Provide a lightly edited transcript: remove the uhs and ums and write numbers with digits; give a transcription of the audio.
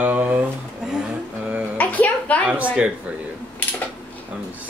I can't find one. I'm scared for you. I'm